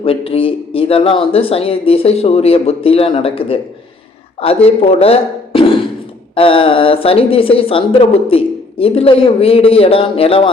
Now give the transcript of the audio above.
வெற்றி, இதெல்லாம் வந்து சனி திசை சூரிய புத்தியில் நடக்குது. அதே போல் சனி திசை சந்திர புத்தி, இதுலேயும் வீடு, இடம், நிலம்.